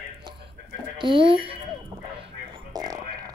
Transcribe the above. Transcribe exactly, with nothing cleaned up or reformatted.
Y...